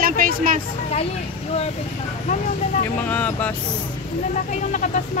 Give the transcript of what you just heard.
Lang face mask. Kali, your face mask. Ma'am, yung lalaki. Yung mga bus. Yung lalaki yung nakabas.